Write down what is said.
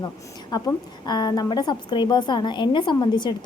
അപ്പം നമ്മുടെ സബ്സ്ക്രൈബേഴ്സാണ് എന്നെ സംബന്ധിച്ചിടത്തോളം.